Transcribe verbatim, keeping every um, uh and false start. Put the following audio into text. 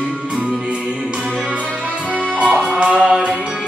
にあり。